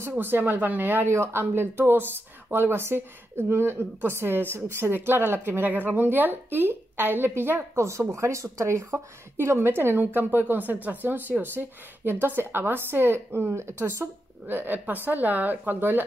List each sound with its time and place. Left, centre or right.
0.2 s a woman's voice: right
1.1 s a woman's voice: right
7.7 s a woman's voice: right
13.5 s speech: right
14.5 s a woman's voice: right